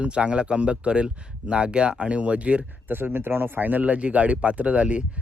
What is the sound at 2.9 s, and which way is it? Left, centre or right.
Speech, right.